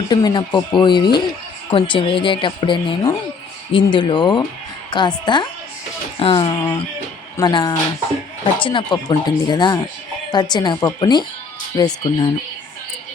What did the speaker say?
పొట్టు మినప్పప్పు ఇవి కొంచెం వేగేటప్పుడే నేను ఇందులో కాస్త మన పచ్చెనగపప్పు ఉంటుంది కదా, పచ్చెనగపప్పుని వేసుకున్నాను.